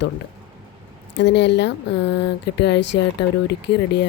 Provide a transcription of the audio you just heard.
ഇതിനെല്ലാം കെട്ടുകാഴ്ചയായിട്ട് അവർ ഒരുക്കി.